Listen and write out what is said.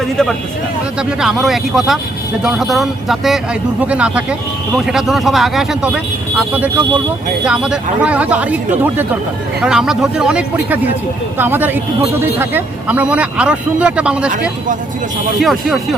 নিতে পারতেছি না। আমাদের দাবি এটা আমারও একই কথা যে জনসাধারণ যাতে এই দুর্ভোগে না থাকে এবং সেটার জন্য সবাই আগে আসেন। তবে আপনাদেরকেও বলবো যে আমাদের হয়তো আর একটু ধৈর্যের দরকার, কারণ আমরা ধৈর্যের অনেক পরীক্ষা দিয়েছি, তো আমাদের একটু ধৈর্য যদি থাকে আমরা মনে হয় আরও সুন্দর একটা বাংলাদেশকে। Sure sure sure.